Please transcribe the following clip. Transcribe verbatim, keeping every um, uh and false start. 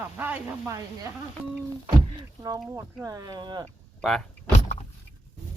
ได้ทำไมเนี่ย น้องหมดแรงอะ ไป